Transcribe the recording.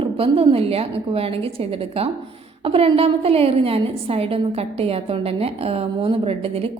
നിർബന്ധമൊന്നുമില്ല, നിങ്ങൾക്ക് വേണമെങ്കിൽ ചെയ്തെടുക്കാം. അപ്പോൾ രണ്ടാമത്തെ ലെയർ ഞാൻ സൈഡൊന്നും കട്ട് ചെയ്യാത്തതുകൊണ്ട് തന്നെ 3 ബ്രെഡ് ഇതിൽ